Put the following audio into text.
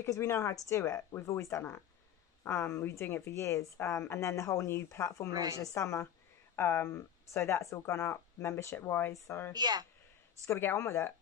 Because we know how to do it. We've always done it. We've been doing it for years. And then the whole new platform launched this summer. So that's all gone up membership wise. So just got to get on with it.